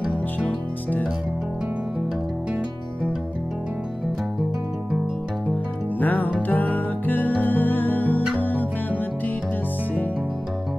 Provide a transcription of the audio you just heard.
Shone still. Now I'm darker than the deepest sea.